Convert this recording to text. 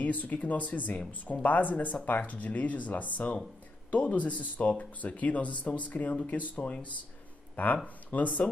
Isso, o que que nós fizemos? Com base nessa parte de legislação, todos esses tópicos aqui, nós estamos criando questões, tá? Lançamos